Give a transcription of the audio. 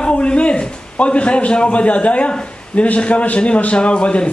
הוא לימד עוד בחייו של הרב עובדיה הדאיה למשך כמה שנים מה שהרב עובדיה.